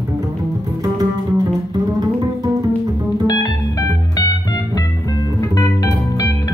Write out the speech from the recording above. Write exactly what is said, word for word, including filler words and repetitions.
(no speech)